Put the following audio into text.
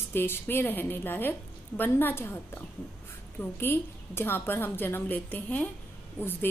देश में रहने लायक बनना चाहता हूँ, क्योंकि जहाँ पर हम जन्म लेते हैं उस देश।